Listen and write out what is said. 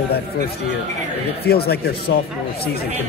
That first year. And it feels like their sophomore season can